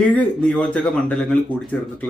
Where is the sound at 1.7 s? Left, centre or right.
Centre.